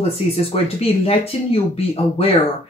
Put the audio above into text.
Overseas is going to be letting you be aware.